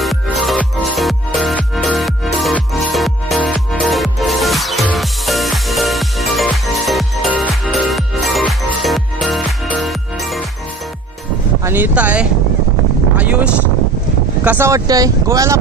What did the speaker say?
आणि इथं आहे आयुष. कसा वाटतंय गोव्याला?